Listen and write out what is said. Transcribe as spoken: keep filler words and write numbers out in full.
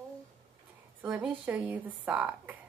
So let me show you the sock.